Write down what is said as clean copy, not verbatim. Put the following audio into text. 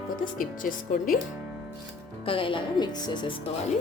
లేకపోతే స్కిప్ చేసుకోండి. చక్కగా ఇలాగా మిక్స్ చేసేసుకోవాలి.